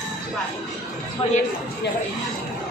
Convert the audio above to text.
บ่เห็น อย่าไป